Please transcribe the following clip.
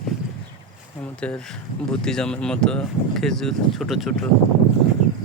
আমাদের বুতিজামের মতো খেজুর ছোট ছোট।